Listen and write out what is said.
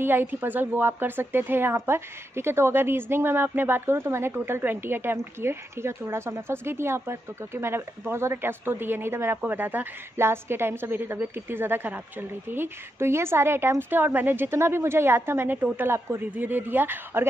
आई थी पजल, वो आप कर सकते थे यहाँ पर, ठीक है। तो अगर रीजनिंग में मैं अपने बात करूँ तो मैंने टोटल 20 अटैम्प्ट किए, ठीक है। थोड़ा सा मैं फंस गई थी यहाँ पर, तो क्योंकि मैंने बहुत ज़्यादा टेस्ट तो दिए नहीं था, मैंने आपको बताया था लास्ट के टाइम से मेरी तबीयत कितनी ज़्यादा ख़राब चल रही थी, ठीक। तो ये सारे अटैम्प्ट थे और मैंने जितना भी मुझे याद था मैंने टोटल आपको रिव्यू दे दिया। और।